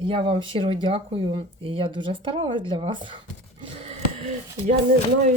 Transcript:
Я вам щиро дякую. І я дуже старалась для вас. Я не знаю.